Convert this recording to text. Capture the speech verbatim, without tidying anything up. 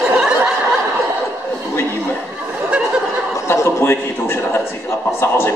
Uvidíme. Tak to pojetí, to už je na hercích a samozřejmě.